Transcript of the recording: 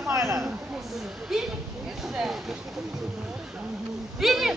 Нормально. Бини.